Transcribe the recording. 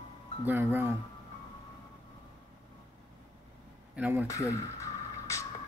Going wrong. And I want to tell you.